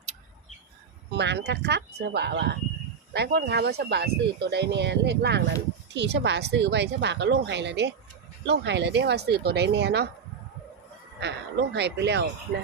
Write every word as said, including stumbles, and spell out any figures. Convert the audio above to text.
หมานคักๆฉบาว่า หลายคนถามว่าฉบาซื้อตัวใดเนี่ยเลขล่างนั้นที่ฉบาซื้อไว้ฉบาก็ลงให้และเด้ ลงให้และเด้ว่าซื้อตัวใดเนี่ยเนาะ อ่าลงให้ไปแล้วนะ